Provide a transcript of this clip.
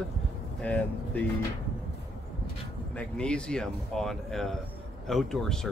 And the magnesium on outdoor surface.